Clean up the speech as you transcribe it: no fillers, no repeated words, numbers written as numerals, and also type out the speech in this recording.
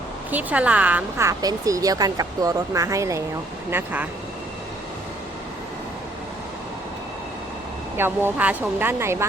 ครีบฉลามค่ะ เป็นสีเดียวกันกับตัวรถมาให้แล้วนะคะ เดี๋ยวโมพาชมด้านในบ้าง